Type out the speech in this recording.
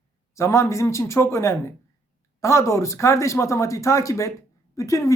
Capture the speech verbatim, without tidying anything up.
Zaman bizim için çok önemli. Daha doğrusu Kardeş Matematiği takip et. Bütün